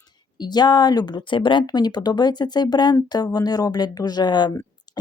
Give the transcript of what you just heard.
Я люблю цей бренд, мені подобається цей бренд. Вони роблять дуже